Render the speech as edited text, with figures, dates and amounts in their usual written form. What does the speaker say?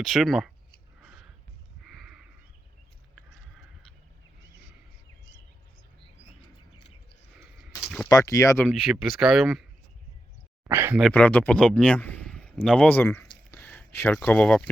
Trzyma. Chłopaki jadą, dzisiaj pryskają. Najprawdopodobniej nawozem siarkowo-wapniowym.